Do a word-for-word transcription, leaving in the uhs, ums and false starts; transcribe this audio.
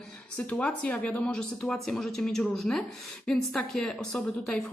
sytuacji, a wiadomo, że sytuacje możecie mieć różne, więc takie osoby tutaj wchodzą.